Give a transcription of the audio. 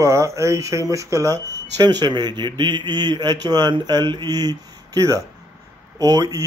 أي شيء مشكلة same same يجي DE H1 LE كده OE.